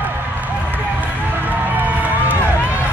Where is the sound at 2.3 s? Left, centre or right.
Left.